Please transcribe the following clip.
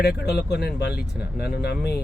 ఎక్కడోళ్ళకో నేను బండ్లు ఇచ్చిన, నన్ను నమ్మి.